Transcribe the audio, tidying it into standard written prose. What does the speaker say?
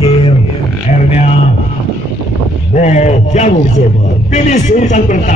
Akhirnya bol Djarum Super finish urutan pertama.